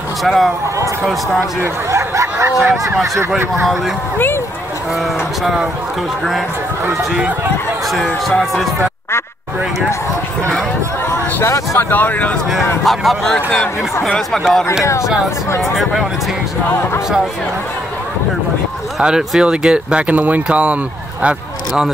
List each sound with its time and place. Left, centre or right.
0.2 s speech: centre
1.6 s a sound: right
2.5 s speech: centre
5.4 s speech: centre
7.9 s speech: centre
11.4 s speech: left
11.9 s speech: left
12.8 s speech: centre
18.9 s speech: centre